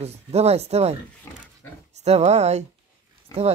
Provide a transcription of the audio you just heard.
Давай, вставай. Вставай. Вставай.